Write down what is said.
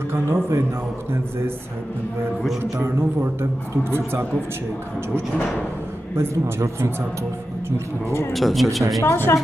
Որքանով է նա օգնել ձեզ հայտնվել խորհրդարանում, որտեղ դուք ցուցակով չէիք հաջորդել։ Բայց դուք չէիք ցուցակով հաջորդել։ Չէ, չէ, չէ։